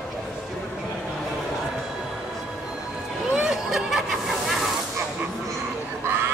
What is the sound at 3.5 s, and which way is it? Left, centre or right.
Snicker, centre.